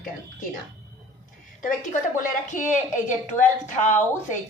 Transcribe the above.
কিনা। তবে একটি কথা বলে রাখি, এই যে 12th house, এই